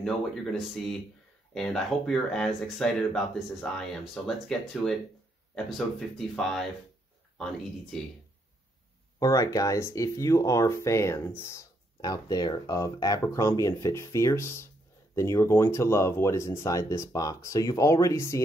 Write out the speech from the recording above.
Know what you're going to see, and I hope you're as excited about this as I am. So let's get to it. Episode 55 on EDT. All right, guys, if you are fans out there of Abercrombie & Fitch Fierce, then you are going to love what is inside this box. So you've already seen